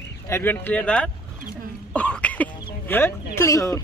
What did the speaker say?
Everyone clear that? Okay. Good? Clear. So.